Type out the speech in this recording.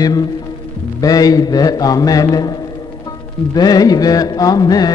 Bey ve amele, bey ve amele.